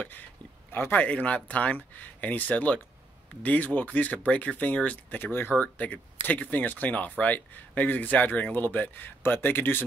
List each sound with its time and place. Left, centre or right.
0.7 s speech: left
1.0 s speech: left
5.2 s speech: left